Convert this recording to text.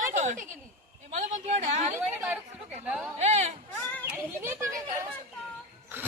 कुठे गेली? मला पण थोड्या. सुरू केलं. ए. आणि हिने तिने.